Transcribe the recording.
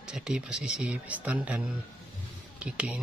Jadi posisi piston dan gigi ini.